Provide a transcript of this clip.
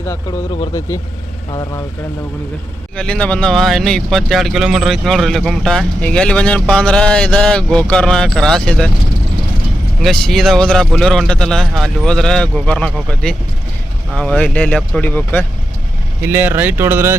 ಇದು ಆ ಕಡೆ ಹೋದ್ರು ಬರ್ತೈತಿ, ಆದ್ರೆ ನಾವು ಈ ಕಡೆಯಿಂದ ಹೋಗೋಣ. ಈಗ ಅಲ್ಲಿಂದ ಬಂದವ, ಇನ್ನೂ 22 ಕಿಲೋಮೀಟ್ರ್ ಐತಿ ನೋಡ್ರಿ ಇಲ್ಲಿ ಕುಮಟ. ಈಗ ಎಲ್ಲಿ ಬಂದೇನಪ್ಪ ಅಂದ್ರೆ ಇದು ಗೋಕರ್ಣ ಕ್ರಾಸ್ ಇದೆ. ಹಿಂಗೆ ಸೀದಾ ಹೋದ್ರ ಬೊಲೆರೋ ಹೊಂಟೈತಲ್ಲ, ಅಲ್ಲಿ ಹೋದ್ರೆ ಗೋಕರ್ಣಕ್ಕೆ ಹೋಗತಿ. ನಾವು ಇಲ್ಲೇ ಲೆಫ್ಟ್ ಹೊಡಿಬೇಕು. ಇಲ್ಲೇ ರೈಟ್ ಹೊಡೆದ್ರೆ.